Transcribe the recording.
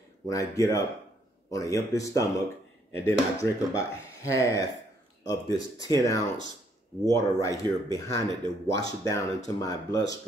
When I get up on an empty stomach, and then I drink about half of this 10-ounce water right here behind it to wash it down into my bloodstream.